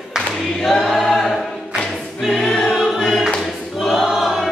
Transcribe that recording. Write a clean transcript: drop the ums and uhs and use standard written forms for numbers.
The earth is filled with His glory.